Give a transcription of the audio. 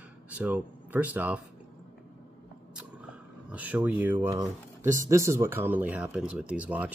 So first off, I'll show you, this is what commonly happens with these watches.